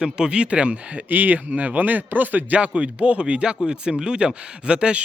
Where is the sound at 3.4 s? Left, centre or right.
Right.